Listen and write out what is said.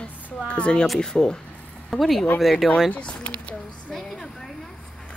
Because then you'll be full. What are you over there doing? Just leave those there.